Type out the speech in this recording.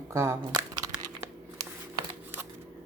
Каву.